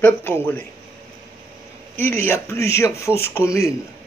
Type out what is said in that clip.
Peuple congolais, il y a plusieurs fosses communes.